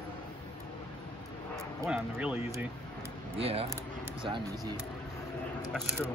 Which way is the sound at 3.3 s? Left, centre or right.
Centre.